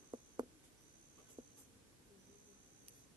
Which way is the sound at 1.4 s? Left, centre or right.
Centre.